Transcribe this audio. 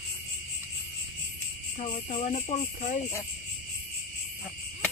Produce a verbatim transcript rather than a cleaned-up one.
Dawa-dawane pol guys.